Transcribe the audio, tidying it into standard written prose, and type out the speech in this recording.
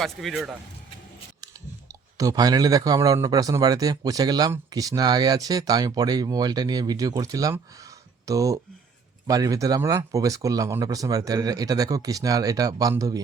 আজকে ভিডিওটা। তো ফাইনালি দেখো আমরা অন্নপ্রাশন বাড়িতে পৌঁছে গেলাম। কৃষ্ণা আগে আছে, তা আমি পরেই মোবাইলটা নিয়ে ভিডিও করছিলাম। তো বাড়ির ভিতরে আমরা প্রবেশ করলাম অন্নপ্রাশন বাড়িতে। আর এটা দেখো কৃষ্ণার এটা বান্ধবী।